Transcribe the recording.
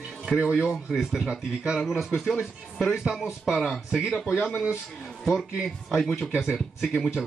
Creo yo, ratificar algunas cuestiones, pero ahí estamos para seguir apoyándonos porque hay mucho que hacer. Así que muchas gracias.